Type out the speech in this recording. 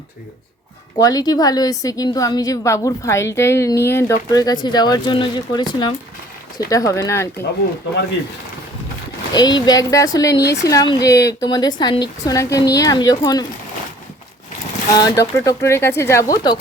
ঠিক আছে। কোয়ালিটি ভালো এসেছে, কিন্তু আমি যে বাবুর ফাইলটাই নিয়ে ডক্টরের কাছে যাওয়ার জন্য যে করেছিলাম সেটা হবে না আর কি। বাবু, তোমার গিফট। এই ব্যাগটা আসলে নিয়েছিলাম যে তোমাদের সান্নিক সোনাকে নিয়ে আমি যখন ডক্টরের কাছে যাব তখন।